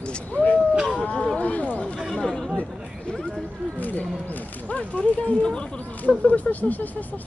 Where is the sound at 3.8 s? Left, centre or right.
Left; by 5.7 s centre.